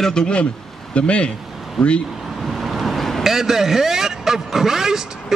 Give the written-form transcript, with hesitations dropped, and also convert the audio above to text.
Of the woman? The man. Read. And the head of Christ